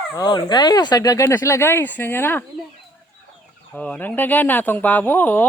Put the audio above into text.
Oh, guys, nagdagan na sila, guys. Yan na. Oh, nangdagan na tong pabo. Oh.